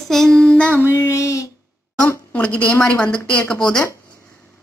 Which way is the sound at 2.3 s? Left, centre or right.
Centre.